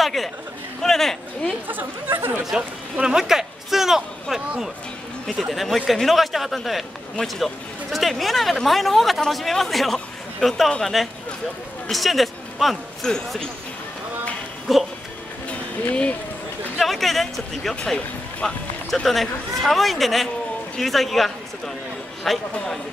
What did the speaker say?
だけでこれね、すごいでしょ。これもう一回普通のこれゴム見ててね、もう一回見逃した方のためもう一度。そして見えない方、前の方が楽しめますよ。寄った方がね、一瞬です。 One, two, three, go。じゃあもう一回ね、ちょっといくよ、最後。まあちょっとね寒いんでね、指先がちょっとあれだけど、はい、こんな感じ。